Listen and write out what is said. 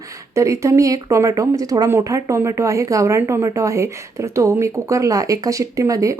तर इथं मी एक टोमॅटो, म्हणजे थोडा मोठा टोमॅटो आहे, गावरान टोमॅटो आहे, तर तो मी कुकरला एका शिट्टीमध्ये.